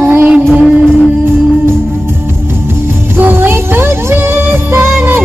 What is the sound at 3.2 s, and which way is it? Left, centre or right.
Music, right.